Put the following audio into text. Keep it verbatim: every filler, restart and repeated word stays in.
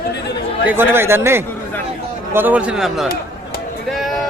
কে গনি ভাই দেননি? কত বলছিলেন আপনারা?